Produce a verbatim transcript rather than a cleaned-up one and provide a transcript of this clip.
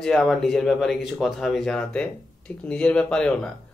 যে আমার নিজের ব্যাপারে কিছু কথা আমি জানাতে, ঠিক নিজের ব্যাপারেও না।